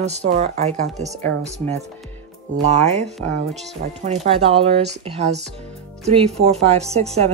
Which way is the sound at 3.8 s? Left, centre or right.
Right.